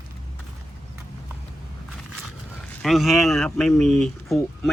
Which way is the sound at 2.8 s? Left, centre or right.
Centre.